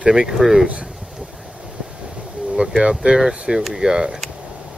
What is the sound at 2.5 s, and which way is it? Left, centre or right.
Speech, right.